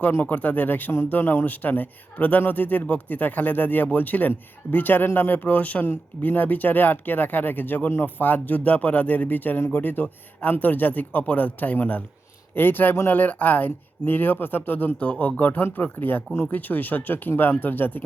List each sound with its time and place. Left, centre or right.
0.1 s speech: left
14.9 s speech: left